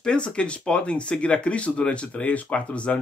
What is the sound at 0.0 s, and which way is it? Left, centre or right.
Speech, left.